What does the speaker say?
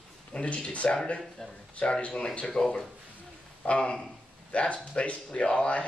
When did you take, Saturday? Saturday's when they took over. That's basically all I